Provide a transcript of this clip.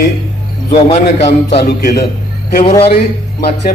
जोमानं काम चालू केलं. फेब्रुवारी मागच्या.